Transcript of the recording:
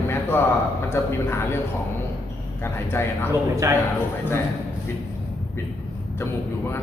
แมสก็มันจะมีปัญหาเรื่องของการหายใจอะเนาะ ระบบหายใจ ระบบหายใจปิดจมูกอยู่ว่างั้น.